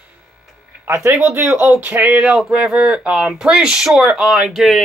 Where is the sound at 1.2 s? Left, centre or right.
Right.